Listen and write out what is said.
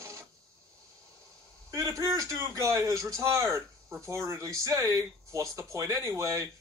It appears Doomguy has retired, reportedly saying, "What's the point anyway?